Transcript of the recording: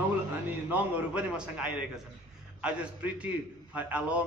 अनि नङहरू पनि मसँग आइरहेका छन्। I just pretty along.